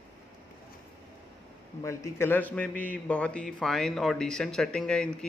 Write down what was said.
Multi colours में भी बहुत ही फाइन और डिसेंट सेटिंग है इनकी।